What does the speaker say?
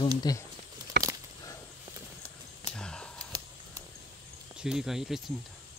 좋은데, 자, 주위가 이렇습니다.